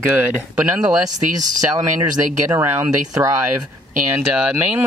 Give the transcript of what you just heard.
Good. But nonetheless, these salamanders, they get around, they thrive, and mainly